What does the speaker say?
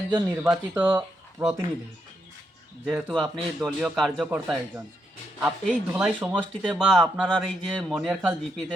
একজন নির্বাচিত প্রতিনিধি, যেহেতু আপনি দলীয় কার্যকর্তা একজন, এই ধলাই সমষ্টিতে বা আপনার এই যে মনিয়ারখাল জিপিতে